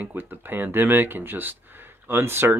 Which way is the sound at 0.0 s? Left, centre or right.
Right.